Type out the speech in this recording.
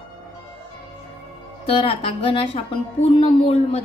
तर आता गनाश आपण पूर्ण मोल्डमध्ये.